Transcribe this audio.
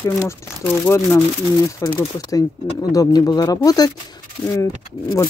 Можете что угодно. Мне с фольгой просто удобнее было работать. Вот.